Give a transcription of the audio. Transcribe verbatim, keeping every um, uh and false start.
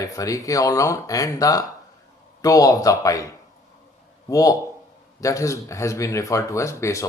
Periphery के all round and the toe of the pile, वो that is has been referred to as base of.